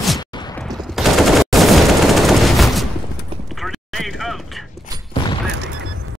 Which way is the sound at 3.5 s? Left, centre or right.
Centre.